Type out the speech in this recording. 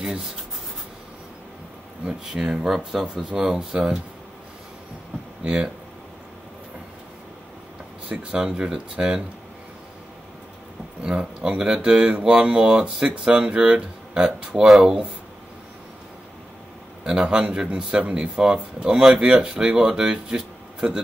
Which rubs off as well, so yeah, 600 at 10. I'm going to do one more, 600 at 12 and 175, or maybe actually what I'll do is just put the